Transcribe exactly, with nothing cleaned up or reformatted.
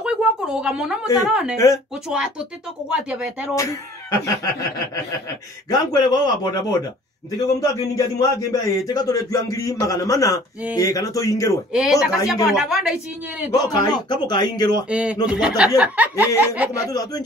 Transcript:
Kuigua kuruga muno mutarone Eh, eh. Kuchwa tuti tukugwatia beterori. Gankwere gwa wa boda boda. Ntige mtu akiningia thimu akimbira ĩ tika tũrĩtua ngiri magana mana. Eh. Ĩ kana tũingĩrwe. Eh, taka cia boda boda icinyĩrĩtwo mũno. Kabo kaingĩrwa. Eh. No tũgwata bie. Ĩ no kũmatũ twa.